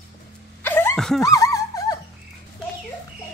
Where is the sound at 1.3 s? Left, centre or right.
Centre.